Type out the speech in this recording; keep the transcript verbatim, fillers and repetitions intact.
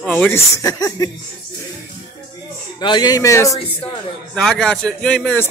Oh, what'd you say? No, you ain't missed. Restart it. No, I got you. You ain't missed.